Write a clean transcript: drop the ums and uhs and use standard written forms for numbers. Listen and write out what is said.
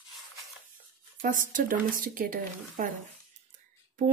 First domesticated பாருங்க.